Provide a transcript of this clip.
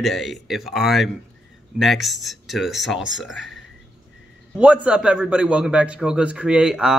Day if I'm next to the salsa. What's up, everybody? Welcome back to Coco's Create.